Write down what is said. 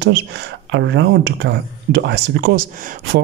Around the ice, because for.